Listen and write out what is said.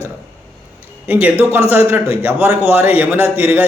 ఇంకెందుకు కొనసాగుతున్నట్టు? ఎవరికి వారే యమునా తీరుగా.